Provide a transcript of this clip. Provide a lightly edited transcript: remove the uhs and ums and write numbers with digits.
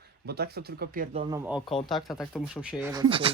Bo tak to tylko pierdolną o kontakt, a tak to muszą się jebać.